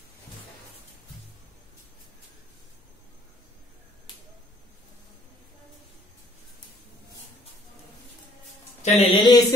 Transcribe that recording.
चलिए ले लिए।